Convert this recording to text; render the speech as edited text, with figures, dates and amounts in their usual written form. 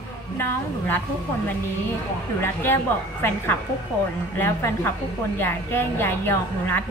น้องหนูรัตทุกคนวันนี้หนูรัตแก้บอกแฟนคลับทุกคน แล้วแฟนคลับทุกคนอย่าแกล้งอย่าหยอกหนูรัต